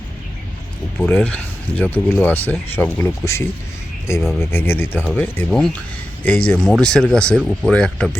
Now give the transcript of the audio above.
উপরের যতগুলো আছে সবগুলো কুশি এইভাবে ভেঙে দিতে হবে। এবং এই যে মরিচের গাছের উপরে একটা।